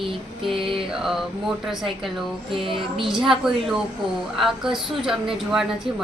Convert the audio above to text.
કે મોટરસાઇકલો કે બીજા કોઈ લોકો, આ કશું જ અમને જોવા નથી.